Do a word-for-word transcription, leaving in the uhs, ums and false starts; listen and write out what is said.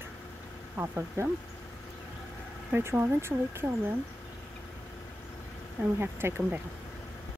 off of them, which will eventually kill them, and we have to take them down.